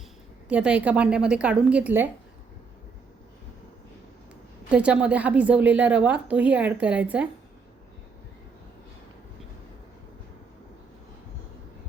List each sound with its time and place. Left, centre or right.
0.4 s a woman's voice: centre
4.7 s a woman's voice: centre